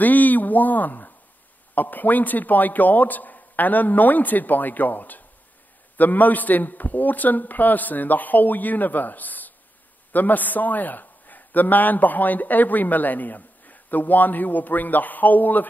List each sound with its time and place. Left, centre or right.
0.0 s a man's voice: left